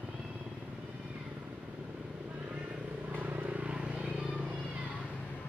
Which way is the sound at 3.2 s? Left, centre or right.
Right.